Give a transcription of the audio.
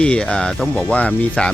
ต้องบอกว่ามี